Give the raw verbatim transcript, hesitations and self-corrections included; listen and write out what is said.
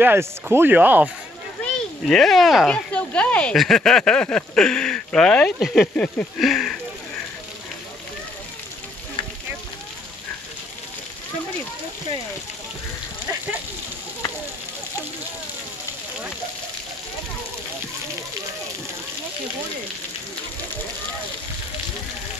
Yeah, it's cool you off. Yeah. It feels so good. Right? Somebody footprint. What? You hold it.